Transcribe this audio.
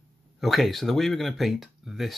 Okay, so the way we're going to paint this